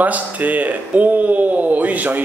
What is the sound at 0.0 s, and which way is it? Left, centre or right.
A man's voice, right.